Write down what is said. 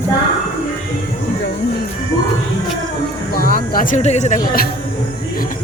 বাঘ গাছে উঠে গেছে দেখো।